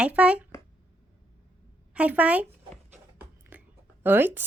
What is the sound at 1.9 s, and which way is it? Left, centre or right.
Writing, centre.